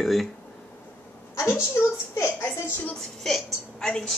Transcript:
I think she looks fit. I said she looks fit. I think.